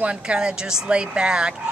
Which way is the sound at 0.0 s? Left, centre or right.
Right.